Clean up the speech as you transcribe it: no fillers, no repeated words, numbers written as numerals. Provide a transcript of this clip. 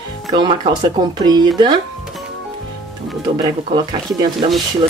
Com uma calça comprida. Então vou dobrar e vou colocar aqui dentro da mochila.